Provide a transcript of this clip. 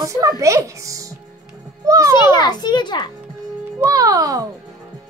What's in my base? Whoa! I see ya, Jack. Whoa!